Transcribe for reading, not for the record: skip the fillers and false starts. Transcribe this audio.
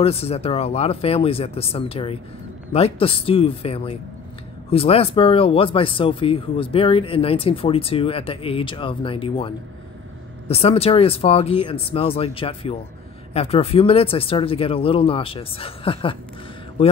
Notice is that there are a lot of families at this cemetery, like the Stuve family, whose last burial was by Sophie, who was buried in 1942 at the age of 91. The cemetery is foggy and smells like jet fuel. After a few minutes, I started to get a little nauseous. We